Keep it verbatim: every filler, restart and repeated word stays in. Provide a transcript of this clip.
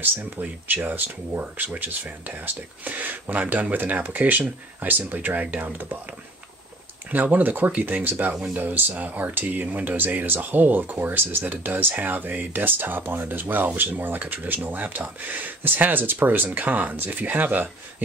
Simply just works, which is fantastic. When I'm done with an application, I simply drag down to the bottom. Now, one of the quirky things about Windows uh, R T and Windows eight as a whole, of course, is that it does have a desktop on it as well, which is more like a traditional laptop. This has its pros and cons. If you have a